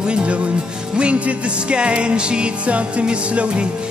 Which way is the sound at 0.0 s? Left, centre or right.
Right.